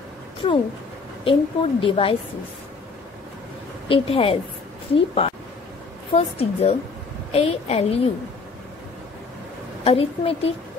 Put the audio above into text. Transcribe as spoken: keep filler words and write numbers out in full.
through input devices. It has three parts. First is a A L U, arithmetic.